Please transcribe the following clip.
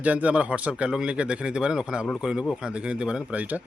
জানতে আমার WhatsApp catalogue লিঙ্কে দেখে নিতে পারেন, ওখানে আপলোড করে নেবো, ওখানে দেখে নিতে পারেন প্রাইসটা।